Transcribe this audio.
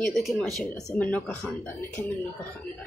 ये देखिए माशाल्लाह से मन्नो का ख़ानदान, देखें मन्नो का ख़ानदान।